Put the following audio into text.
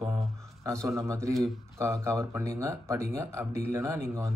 நான் சொன்ன மாதிரி கவர் பண்ணிங்க, படிங்க. அப்படி இல்லைன்னா நீங்கள் வந்து.